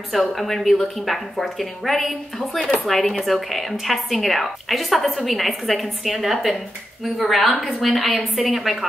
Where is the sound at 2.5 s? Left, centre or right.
Centre.